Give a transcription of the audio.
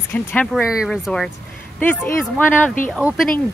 Contemporary Resort. This is one of the opening